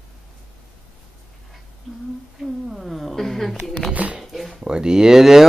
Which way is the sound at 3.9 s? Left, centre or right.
Right.